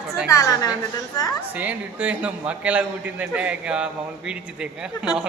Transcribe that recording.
అలానే ఉంది తెలుసా? సేమ్ ఇటు ఏందో మక్క ఎలా పుట్టిందంటే ఇంకా మమ్మల్ని పీడించింది ఇంకా.